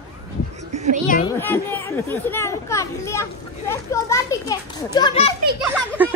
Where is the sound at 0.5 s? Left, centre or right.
Centre.